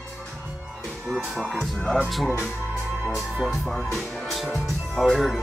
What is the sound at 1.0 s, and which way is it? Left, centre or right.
Speech, centre.